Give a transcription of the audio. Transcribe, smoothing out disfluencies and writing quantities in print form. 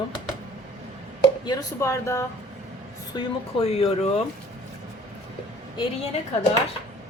Yarı su bardağı suyumu koyuyorum. Eriyene kadar.